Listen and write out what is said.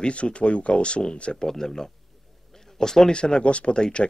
Pravicu tvoju kao sunce podnevno. Osloni se na Gospoda i čekaj.